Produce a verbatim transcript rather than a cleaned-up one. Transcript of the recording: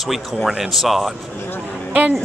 Sweet corn and sod. And